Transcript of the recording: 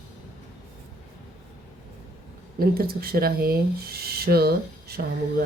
नंतरचं अक्षर आहे श. शामुळ.